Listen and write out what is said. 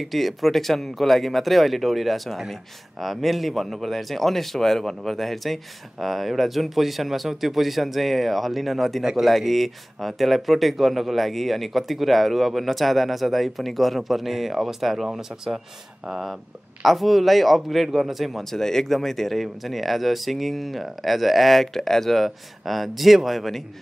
प्रोटेक्सनको लागि मात्रै अहिले दौडिरहेछौँ हामी। मेनली भन्नुपर्दाखेरि चाहिँ, अनेस्ट भएर भन्नुपर्दाखेरि चाहिँ, एउटा जुन पोजिसनमा छौँ त्यो पोजिसन चाहिँ हल्लिन नदिनको लागि, त्यसलाई प्रोटेक्ट गर्नको लागि, अनि कति कुराहरू अब नचाहँदा नचाहँदै पनि गर्नुपर्ने अवस्थाहरू आउन सक्छ। आफूलाई अपग्रेड गर्न चाहिँ मन छ दाइ एकदमै धेरै हुन्छ नि, as a singing, as a act, as a जे भए पनि।